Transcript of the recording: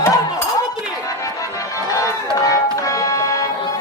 మహామంత్రి.